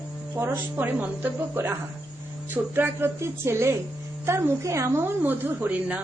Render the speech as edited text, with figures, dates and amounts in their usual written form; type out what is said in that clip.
পরস্পরে মন্তব্য করে, আহা, ছোট্ট একরত্তি ছেলে, তার মুখে এমন মধুর হরির নাম।